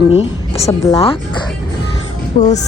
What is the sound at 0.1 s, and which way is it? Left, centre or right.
A woman's voice, left.